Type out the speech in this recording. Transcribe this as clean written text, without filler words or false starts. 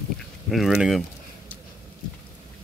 This is really good.